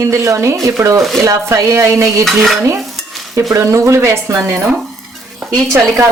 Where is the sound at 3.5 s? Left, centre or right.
Right.